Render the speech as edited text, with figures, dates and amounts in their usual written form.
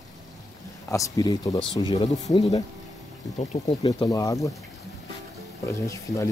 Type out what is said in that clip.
Aspirei toda a sujeira do fundo, né? Então estou completando a água para a gente finalizar.